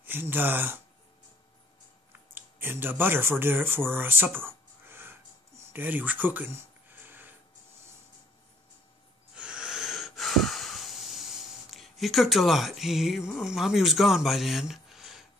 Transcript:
And butter for dinner, for supper. Daddy was cooking. He cooked a lot. Mommy was gone by then.